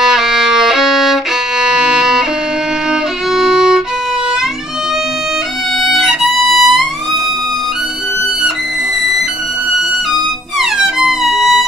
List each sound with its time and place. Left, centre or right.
0.0 s violin: centre
5.9 s violin: centre
10.6 s music: centre